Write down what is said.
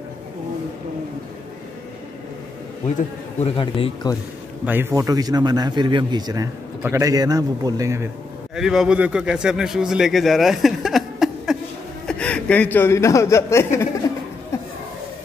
वही तो पूरे घाट गई एक और। भाई फोटो खींचना मना है, फिर भी हम खींच रहे हैं। पकड़े गए ना वो बोल देंगे फिर। अरे बाबू देखो कैसे अपने शूज लेके जा रहा है, कहीं चोरी ना हो जाते।